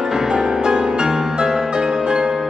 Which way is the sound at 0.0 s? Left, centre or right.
Centre.